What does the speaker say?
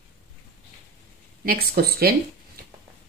Next question.